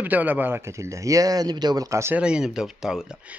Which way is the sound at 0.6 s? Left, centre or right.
Right.